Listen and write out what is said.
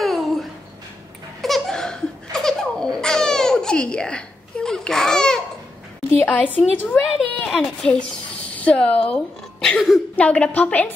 Oh dear. Here we go. The icing is ready and it tastes so. Now we're going to pop it into